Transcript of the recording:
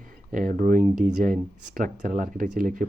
Drawing design, structural architecture, electric.